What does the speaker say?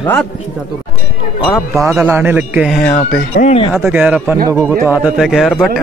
और अब बादल आने लग गए हैं यहाँ पे। यहाँ तो खैर अपन लोगों को तो आदत है खैर, बट।